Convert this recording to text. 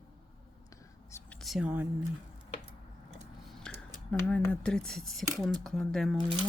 Спеціальний. Давай на 30 секунд кладемо.